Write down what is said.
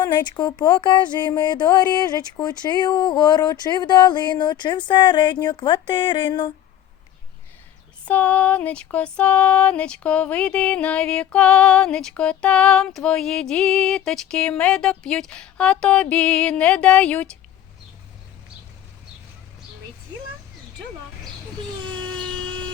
Сонечку, покажи ми доріжечку, чи угору, чи в долину, чи в середню квартирину. Сонечко, сонечко, вийди на віконечко, там твої діточки медок п'ють, а тобі не дають. Летіла бджола.